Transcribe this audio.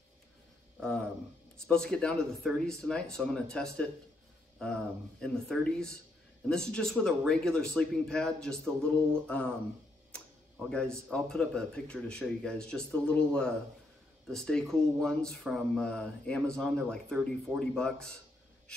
It's supposed to get down to the 30s tonight, so I'm gonna test it in the 30s. And this is just with a regular sleeping pad, just a little, I'll put up a picture to show you guys, just the little, the Stay Cool ones from Amazon. They're like 30, 40 bucks.